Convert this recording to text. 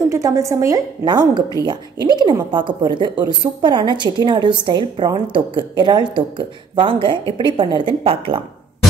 To Tamil சமையல். நான் உங்கள் பிரியா. இன்றைக்கி நம்ம பார்க்க போகிறது ஒரு சூப்பரான செட்டிநாடு ஸ்டைல் ப்ரான் தொக்கு, இறால் தொக்கு. வாங்க எப்படி பண்ணுறதுன்னு பார்க்கலாம்.